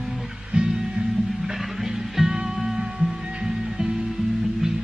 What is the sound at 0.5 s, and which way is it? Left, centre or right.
Music, centre.